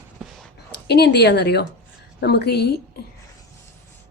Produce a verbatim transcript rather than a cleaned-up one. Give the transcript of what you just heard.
ഇനി എന്ത് ചെയ്യാന്നറിയോ? നമുക്ക് ഈ